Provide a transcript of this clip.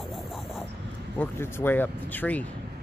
Worked its way up the tree.